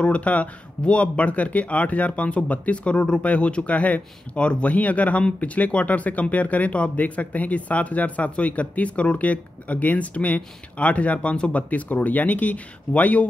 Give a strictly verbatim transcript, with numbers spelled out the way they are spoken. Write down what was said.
करोड़ था, वो अब बढ़ करके आठ हज़ार पाँच सौ बत्तीस करोड़ रुपए हो चुका है। और वहीं अगर हम पिछले क्वार्टर से कंपेयर करें तो आप देख सकते हैं कि सात हज़ार सात सौ इकतीस करोड़ के अगेंस्ट में आठ हज़ार पाँच सौ बत्तीस करोड़, यानी कि वाई ओ।